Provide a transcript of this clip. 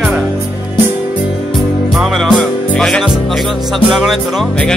Más o menos, más o menos. Va a saturado con esto, ¿no? Venga.